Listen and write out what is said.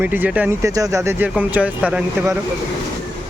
যেটা নিতে চাও, যাদের যেরকম চয়েস তারা নিতে পারো।